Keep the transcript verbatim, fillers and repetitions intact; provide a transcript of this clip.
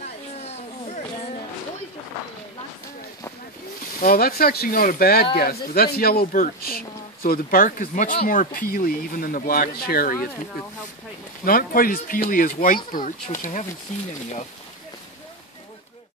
Oh, darn it. Oh, that's actually not a bad guess, but that's yellow birch. So the bark is much more peely even than the black cherry. It's, it's not quite as peely as white birch, which I haven't seen any of.